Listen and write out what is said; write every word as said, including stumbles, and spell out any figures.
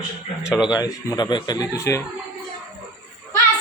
ચલો ગાઈસ, મોટા ભાઈ કરી લીધું છે.